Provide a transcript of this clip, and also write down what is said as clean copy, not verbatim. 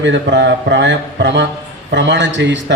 మీద ప్రమాణం చేయిస్తారు.